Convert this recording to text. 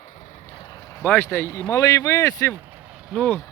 Бачите, і малий висів, ну.